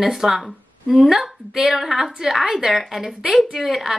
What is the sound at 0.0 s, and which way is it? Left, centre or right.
A woman's voice, centre.